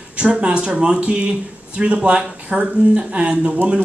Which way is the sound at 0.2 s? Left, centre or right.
Centre.